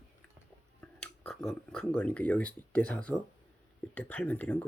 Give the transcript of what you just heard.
큰 거니까 여기서 이때 사서 이때 팔면 되는 거.